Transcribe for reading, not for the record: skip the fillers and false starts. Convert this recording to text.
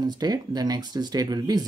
State, the next state will be